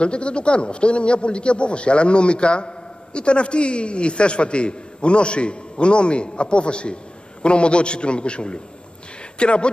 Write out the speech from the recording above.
Θέλετε και δεν το κάνω. Αυτό είναι μια πολιτική απόφαση. Αλλά νομικά ήταν αυτή η θέσφατη γνώση, γνώμη, απόφαση, γνωμοδότηση του Νομικού Συμβουλίου. Και να πω.